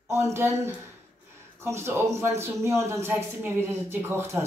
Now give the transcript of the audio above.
Und dann kommst du irgendwann zu mir und dann zeigst du mir, wie du das gekocht hast.